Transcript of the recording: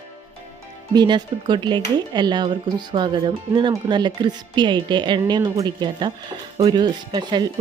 Beena's food കോർട്ടിലേക്ക് എല്ലാവർക്കും സ്വാഗതം. ഇന്ന് നമുക്ക് നല്ല ക്രിസ്പി ആയിട്ട് എണ്ണയൊന്നും കുടിക്കാത്ത ഒരു സ്പെഷ്യൽ